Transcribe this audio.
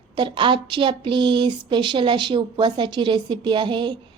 तर आजची आपली स्पेशल अशी उपवासाची रेसिपी आहे.